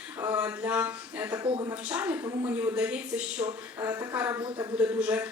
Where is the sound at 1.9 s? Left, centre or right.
Centre.